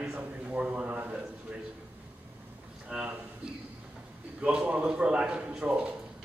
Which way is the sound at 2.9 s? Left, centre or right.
Centre.